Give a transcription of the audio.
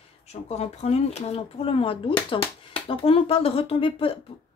Je vais encore en prendre une maintenant pour le mois d'août. Donc, on nous parle de retomber.